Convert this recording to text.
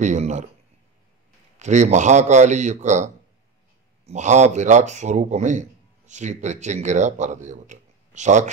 ఉన్నారు. శ్రీ మహాకాళి యొక్క మహావిరాట్ స్వరూపమే శ్రీ ప్రత్యంగిర పరదేవత.